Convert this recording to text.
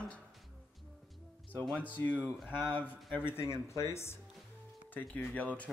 So once you have everything in place, take your yellow